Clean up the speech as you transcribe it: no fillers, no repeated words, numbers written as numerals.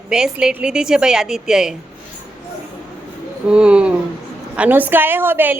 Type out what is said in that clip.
બે સ્લેટ લીધી છે ભાઈ આદિત્યએ. અનુષ્કાએ હો બે.